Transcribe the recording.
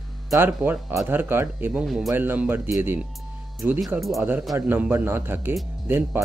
তারপর আধার কার্ড এবং mobile number দিয়ে দিন। যদি কারু আধার কার্ড নাম্বার না থাকে, দেন।